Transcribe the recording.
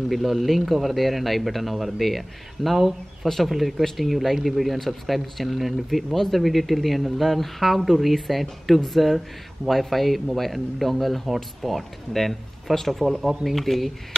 Below, link over there and I button over there. Now first of all, requesting you like the video and subscribe the channel and watch the video till the end and learn how to reset Tukzer Wi-Fi mobile dongle hotspot. Then first of all, opening the